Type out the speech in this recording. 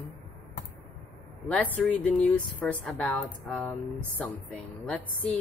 Let's read the news first about something. Let's see.